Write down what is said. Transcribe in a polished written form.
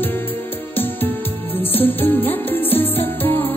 Mùa xuân thơm ngát hương xuân sắc hoa.